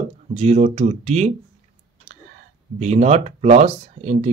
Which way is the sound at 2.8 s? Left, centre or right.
Right.